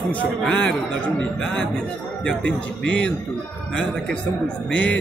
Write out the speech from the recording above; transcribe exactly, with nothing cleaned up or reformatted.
Funcionários, das unidades de atendimento, né, da questão dos médicos.